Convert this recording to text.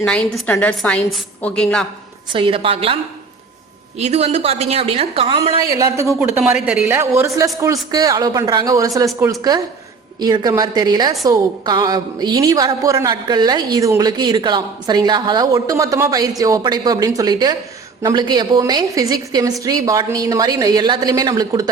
Ninth standard science, ஓகேங்களா? So இதை பார்க்கலாம். இது வந்து பார்த்தீங்க அப்படின்னா காமனாக எல்லாத்துக்கும் கொடுத்த மாதிரி தெரியல. ஒரு சில ஸ்கூல்ஸ்க்கு அலோவ் பண்ணுறாங்க, ஒரு சில ஸ்கூல்ஸ்க்கு இருக்கிற மாதிரி தெரியல. ஸோ இனி வரப்போகிற நாட்களில் இது உங்களுக்கு இருக்கலாம், சரிங்களா? அதாவது ஒட்டுமொத்தமாக பயிற்சி ஒப்படைப்பு அப்படின்னு சொல்லிட்டு நம்மளுக்கு எப்போவுமே physics, chemistry, botany இந்த மாதிரி எல்லாத்துலேயுமே நம்மளுக்கு கொடுத்த.